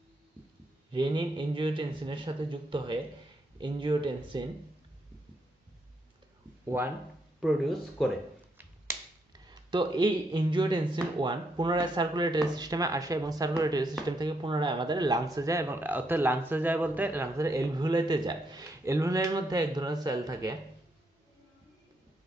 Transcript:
Renin এনজিওটেনসিনের সাথে যুক্ত হয়ে এনজিওটেনসিন 1 প্রডিউস করে। তো এই এনজিওটেনসিন 1 পুনরায় সার্কুলেটরি সিস্টেমে আসে এবং সার্কুলেটরি সিস্টেম থেকে পুনরায় আমাদের লাংসে যায়, এবং অর্থাৎ লাংসে যায় বলতে লাংসের এলভিওলাইতে যায়। এলভিওলাইয়ের মধ্যে এক ধরনের সেল থাকে।